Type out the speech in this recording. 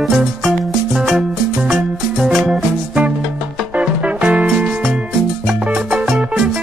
(no speech)